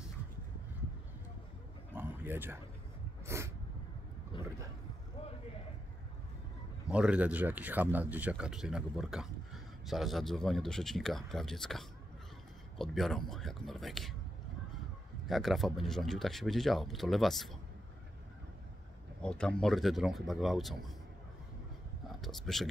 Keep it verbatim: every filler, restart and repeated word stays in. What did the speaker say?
O, jedzie. Kurde. Mordę drze jakiś cham na dzieciaka tutaj na goborka. Zaraz zadzwonię do rzecznika praw dziecka. Odbiorą mu, jak w Norwegii. Jak Rafał będzie rządził, tak się będzie działo, bo to lewactwo. O, tam mordę drą chyba gwałcą. A to Zbyszek.